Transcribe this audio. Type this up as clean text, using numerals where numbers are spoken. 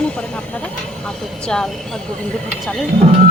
করেন আপনারা আতপ চাল বা গোবিন্দভোগ চালের।